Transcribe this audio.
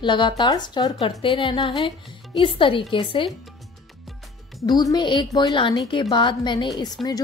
लगातार स्टर करते रहना है इस तरीके से। दूध में एक बॉईल आने के बाद मैंने इसमें जो